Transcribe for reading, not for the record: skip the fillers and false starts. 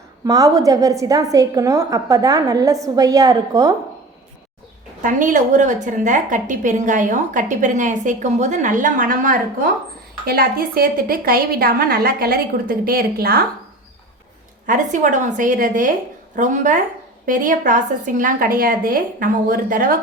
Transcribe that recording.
மாவு ஜவ்வரிசி தான் சேர்க்கணும், அப்போ தான் நல்ல சுவையாக இருக்கும். தண்ணியில் ஊற வச்சுருந்த கட்டி பெருங்காயம் சேர்க்கும்போது நல்ல மணமாக இருக்கும். எல்லாத்தையும் சேர்த்துட்டு கைவிடாமல் நல்லா கிளறி கொடுத்துக்கிட்டே இருக்கலாம். அரிசி வடகம் செய்கிறது ரொம்ப பெரிய ப்ராசஸிங்லாம் கிடையாது. நம்ம ஒரு தடவை.